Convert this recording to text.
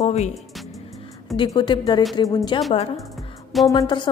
Jokowi. Dikutip dari Tribun Jabar, momen tersebut.